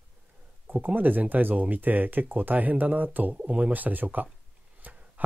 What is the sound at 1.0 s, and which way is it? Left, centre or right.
Speech, right.